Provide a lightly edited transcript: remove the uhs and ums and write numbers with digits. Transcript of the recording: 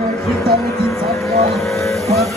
Kriegt damit die Sandra.